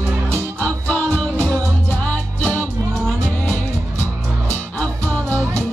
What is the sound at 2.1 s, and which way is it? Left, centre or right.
Music, left.